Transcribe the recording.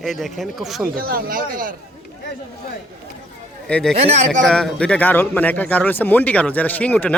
এই দেখেন খুব সুন্দর। এই দেখেন একটা দুইটা গারল, মানে একটা গারল হচ্ছে মন্ডি গারল, যারা শিং ওঠে না।